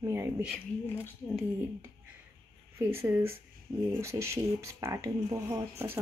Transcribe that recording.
May baby loves the faces, ये उसे shapes pattern बहुत पसंद।